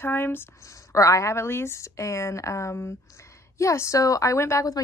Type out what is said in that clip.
Times, or I have at least. And yeah, so I went back with my